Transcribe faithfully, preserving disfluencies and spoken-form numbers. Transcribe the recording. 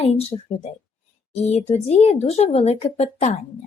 Інших людей. І тоді дуже велике питання.